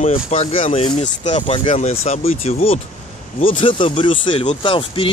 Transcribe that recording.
Поганые места, поганые события. Вот это Брюссель. Вот там впереди.